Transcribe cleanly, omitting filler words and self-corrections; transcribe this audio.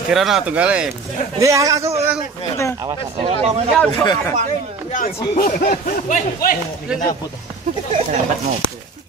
Kirana tunggale. Iya, aku. Awas. Woi, woi. Serempet mobil.